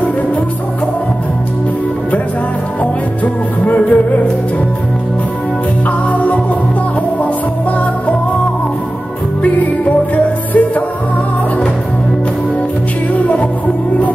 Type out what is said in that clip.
Buszokon, bezárt ajtók mögött. Állok ott, ahol a szobádban bíbor közszitál, csillagok hullnak.